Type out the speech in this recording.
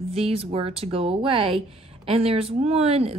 these were to go away. And there's one